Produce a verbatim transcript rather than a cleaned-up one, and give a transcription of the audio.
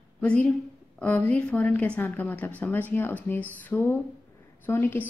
वज़ीर वज़ीर फ़ौरन कैसान का मतलब समझ गया। उसने सो सोने के।